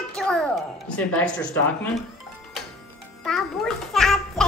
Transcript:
You say Baxter Stockman?